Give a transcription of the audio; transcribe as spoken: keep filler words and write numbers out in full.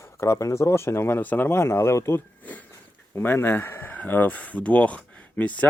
Крапельне зрошення, у мене все нормально, але отут у мене е, в двох місцях.